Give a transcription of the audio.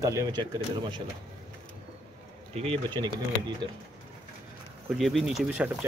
निकाले हुए चेक करें ज़रा माशाल्लाह, ठीक है। ये बच्चे निकले हुए हैं जी इधर, और ये भी नीचे भी सेटअप।